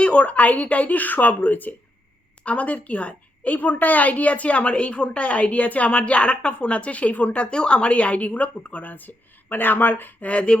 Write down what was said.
ওর ID tidy সব রয়েছে। আমাদের কি হয়, এই ফোনটায় আইডি আছে, আমার এই ফোনটায় আইডি আছে, আমার যে আর একটা ফোন আছে সেই ফোনটাতেও আমার এই আইডিগুলো পুট করা আছে। মানে আমার দেব।